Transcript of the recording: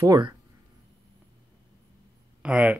4. Alright.